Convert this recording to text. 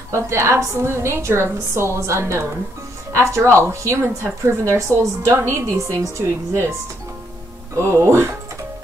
But the absolute nature of the soul is unknown. After all, humans have proven their souls don't need these things to exist. Oh.